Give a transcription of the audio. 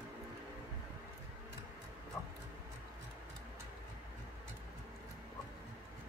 (no speech)